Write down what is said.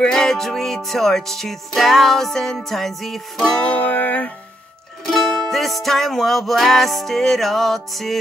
Bridge we torched 2,000 times before. This time we'll blast it all to.